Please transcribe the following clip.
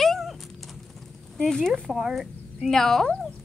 Did you fart? No.